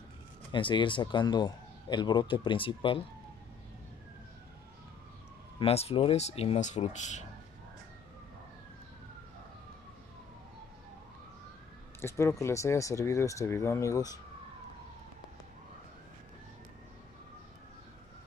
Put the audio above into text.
En seguir sacando el brote principal, más flores y más frutos. Espero que les haya servido este video, amigos.